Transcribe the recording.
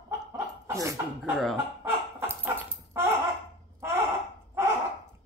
You're a good girl.